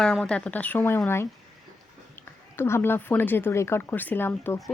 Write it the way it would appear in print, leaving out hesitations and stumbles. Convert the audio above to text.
করার মতো এতটা সময়ও নাই। তো ভাবলাম ফোনে যেহেতু রেকর্ড করছিলাম, তো।